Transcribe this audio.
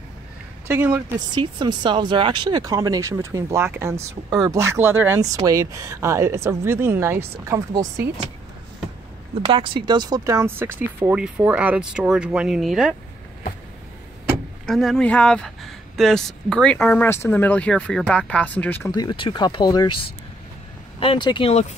Taking a look at the seats themselves, they're actually a combination between black leather and suede. It's a really nice, comfortable seat. The back seat does flip down 60-40 for added storage when you need it. And then we have this great armrest in the middle here for your back passengers, complete with two cup holders. And taking a look